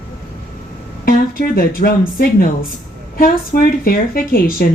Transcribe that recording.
After the drum signals, password verification.